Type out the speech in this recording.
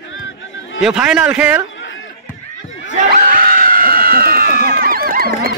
यो final खेल।